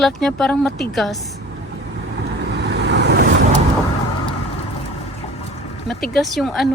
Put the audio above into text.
Niya parang matigas. Matigas yung ano.